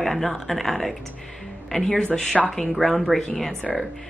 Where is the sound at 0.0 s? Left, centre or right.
Centre.